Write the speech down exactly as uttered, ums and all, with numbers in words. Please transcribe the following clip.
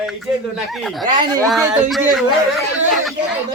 এইটাই তো নাকি? হ্যাঁ, এইটাই তো, এইটাই।